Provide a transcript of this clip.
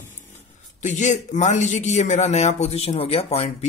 तो ये मान लीजिए कि ये मेरा नया पोजीशन हो गया पॉइंट B।